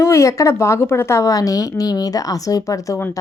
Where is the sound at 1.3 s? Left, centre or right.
Left.